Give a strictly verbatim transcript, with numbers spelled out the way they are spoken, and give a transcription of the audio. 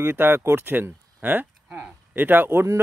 করছেন, হ্যাঁ, এটা অন্য।